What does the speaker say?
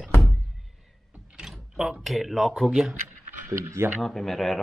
Okay, lock हो गया। तो यहाँ पे मैं रह रहा।